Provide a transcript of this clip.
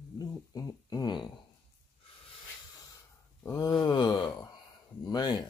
Oh, man.